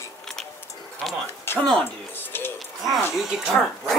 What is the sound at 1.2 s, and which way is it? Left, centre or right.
Speech, left.